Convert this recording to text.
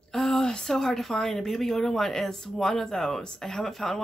Oh, so hard to find. A Baby Yoda one is one of those. I haven't found one.